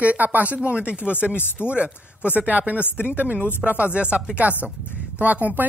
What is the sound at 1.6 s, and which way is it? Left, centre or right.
Speech, right.